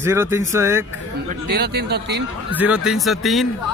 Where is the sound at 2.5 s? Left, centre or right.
Centre.